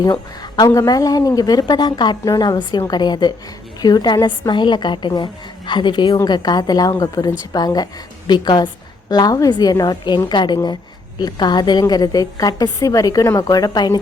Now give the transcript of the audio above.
அவங்க மேலே நீங்கள் விருப்பம் தான் காட்டணும்னு அவசியம் கிடையாது. க்யூட்டான ஸ்மைலை காட்டுங்க, அதுவே உங்கள் காதலாக அவங்க புரிஞ்சுப்பாங்க. Because love is a not end கார்டுங்க. காதலுங்கிறது கடைசி வரைக்கும் நம்ம கூட பயணி.